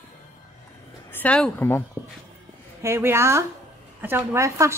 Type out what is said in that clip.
So, come on. Here we are. I don't know where fashion.